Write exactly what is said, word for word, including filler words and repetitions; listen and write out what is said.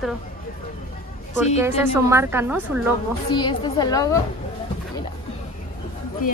Porque Sí, esa es su marca, ¿no? Su logo. Sí, este es el logo. Mira.